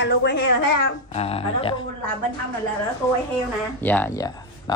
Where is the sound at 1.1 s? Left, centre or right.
Centre.